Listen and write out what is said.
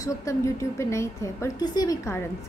उस वक्त हम यूट्यूब पे नहीं थे, पर किसी भी कारण से।